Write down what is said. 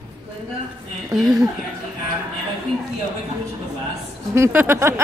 Glinda and Auntie Em, and I think the Wicked Witch of the West.